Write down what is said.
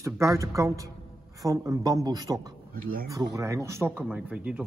De buitenkant van een bamboestok. Vroeger hengelstokken, maar ik weet niet of